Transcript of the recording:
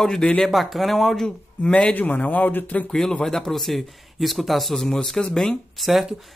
Áudio dele é bacana, é um áudio médio, mano, é um áudio tranquilo, vai dar pra você escutar suas músicas bem, certo?